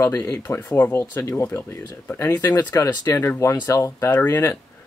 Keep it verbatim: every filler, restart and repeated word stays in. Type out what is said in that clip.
Probably eight point four volts, and you won't be able to use it. But anything that's got a standard one cell battery in it,